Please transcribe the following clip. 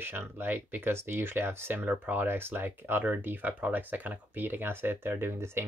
Like, because they usually have similar products, like other DeFi products that kind of compete against it. They're doing the same